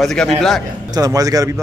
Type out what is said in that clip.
Why's it gotta be black? Tell them, why's it gotta be black?